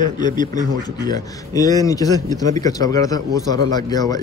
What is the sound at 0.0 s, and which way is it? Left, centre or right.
A man's voice, centre.